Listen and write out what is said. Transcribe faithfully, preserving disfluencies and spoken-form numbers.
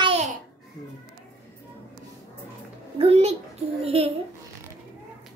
आए घूमने के लिए।